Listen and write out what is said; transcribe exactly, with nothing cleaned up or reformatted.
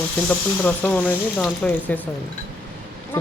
చింతపండు రసం అనేది దాంట్లో వేసేసాను.